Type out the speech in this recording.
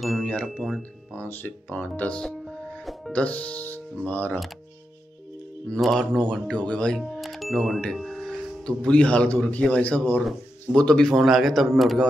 यार 4:45 से 5, 10, 10, 12, 9, 8-9 घंटे हो गए भाई, 9 घंटे। तो बुरी हालत हो रखी है भाई साहब। और वो तो अभी फ़ोन आ गया तब मैं उठ गया।